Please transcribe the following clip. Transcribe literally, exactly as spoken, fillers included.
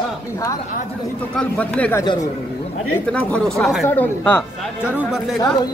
बिहार आज नहीं तो कल बदलेगा जरूर, इतना भरोसा है। हाँ। जरूर बदलेगा।